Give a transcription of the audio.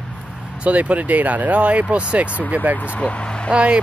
So they put a date on it. Oh, April 6th, we'll get back to school.